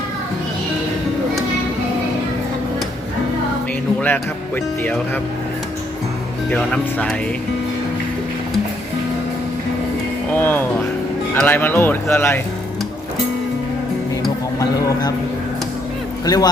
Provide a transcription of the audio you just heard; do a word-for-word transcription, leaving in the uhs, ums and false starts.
เมนูแรกครับก๋วยเตี๋ยวครับ เตี๋ยวน้ำใส โอ้ อะไรมาโลดคืออะไร เมนูของมาโลครับ เขาเรียกว่า